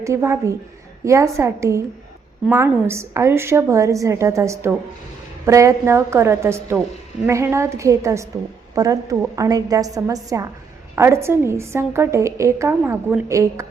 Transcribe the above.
व्हावी यासाठी माणूस आयुष्यभर झटत असतो, प्रयत्न करत असतो, मेहनत घेत असतो, परंतु अनेकदा समस्या, अडचणी, संकटे एकामागून एक.